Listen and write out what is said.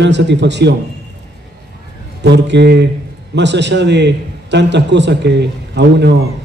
Gran satisfacción, porque más allá de tantas cosas que a uno